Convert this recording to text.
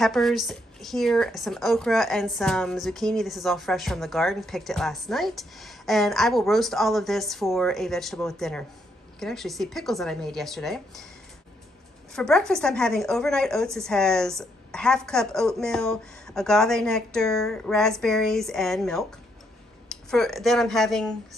Peppers here, some okra and some zucchini. This is all fresh from the garden, picked it last night. And I will roast all of this for a vegetable with dinner. You can actually see pickles that I made yesterday. For breakfast, I'm having overnight oats. This has half cup oatmeal, agave nectar, raspberries, and milk. Then I'm having